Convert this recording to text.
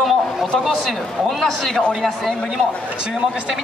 も男衆女衆が織りなす演舞にも注目してみ。